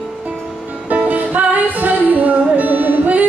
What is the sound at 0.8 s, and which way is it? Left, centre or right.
Music, right.